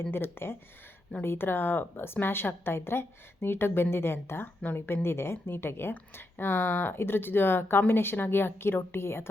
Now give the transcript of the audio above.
ಬೆಂದಿರುತ್ತೆ ನೋಡಿ. ಈ ಥರ ಸ್ಮ್ಯಾಶ್ ಆಗ್ತಾಯಿದ್ರೆ ನೀಟಾಗಿ ಬೆಂದಿದೆ ಅಂತ. ನೋಡಿ, ಬೆಂದಿದೆ ನೀಟಾಗಿ. ಇದ್ರ ಕಾಂಬಿನೇಷನ್ ಆಗಿ ಅಕ್ಕಿ ರೊಟ್ಟಿ ಅಥವಾ.